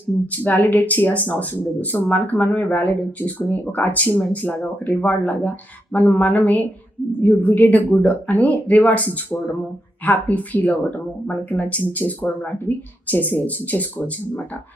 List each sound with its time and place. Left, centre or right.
0.3 s speech: left